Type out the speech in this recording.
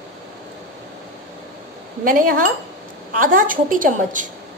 मैंने यहाँ आधा छोटी चम्मच